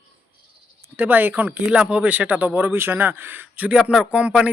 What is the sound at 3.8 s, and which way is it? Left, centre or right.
Speech, centre.